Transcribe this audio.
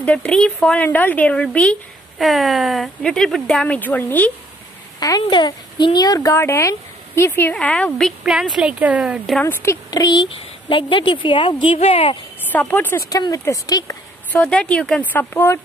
The tree fall and all, there will be little bit damage only. And in your garden, if you have big plants like a drumstick tree, like that, if you have, give a support system with a stick so that you can support.